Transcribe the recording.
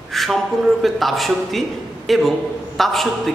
সম্পূর্ণরূপে তাপশক্তি এবং তাপশক্তি।